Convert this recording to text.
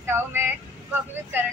मैं coffee with Karan.